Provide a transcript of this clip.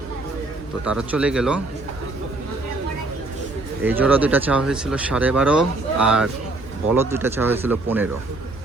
তো তারা চলে গেল। এই জোড়া দুইটা চাওয়া হয়েছিল 12.5, আর বলদ দুইটা চাওয়া হয়েছিল 15।